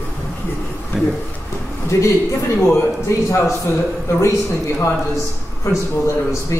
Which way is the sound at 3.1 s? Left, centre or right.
Left.